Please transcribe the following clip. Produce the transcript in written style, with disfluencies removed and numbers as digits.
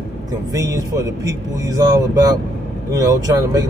convenience for the people. He's all about, you know, trying to make